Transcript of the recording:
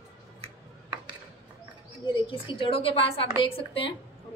ये देखिए, इसकी जड़ों के पास आप देख सकते हैं।